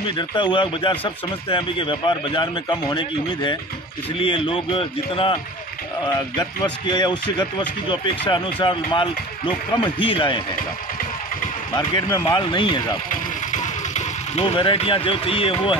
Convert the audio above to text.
भी डरता हुआ बाजार, सब समझते हैं अभी कि व्यापार बाजार में कम होने की उम्मीद है, इसलिए लोग जितना गत वर्ष की या उससे गत वर्ष की जो अपेक्षा अनुसार माल लोग कम ही लाए हैं साहब। मार्केट में माल नहीं है साहब, जो वैरायटियाँ जो चाहिए वो।